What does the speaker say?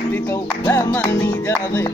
La manilla del